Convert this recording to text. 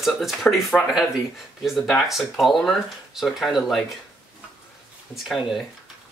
It's pretty front heavy because the back's like polymer, so it kind of like, it's kind of,